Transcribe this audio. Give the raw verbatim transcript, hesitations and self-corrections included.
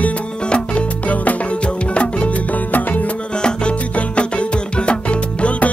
Jawre wo jaw golle lima mi hulata ɗacci jolɓe koye jolɓe jolɓe.